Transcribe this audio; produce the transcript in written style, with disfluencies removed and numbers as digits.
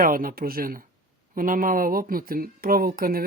Одна пружина. Вона мала лопнути, проволока не.